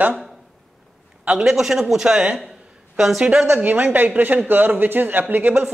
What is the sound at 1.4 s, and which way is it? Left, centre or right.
Speech, centre.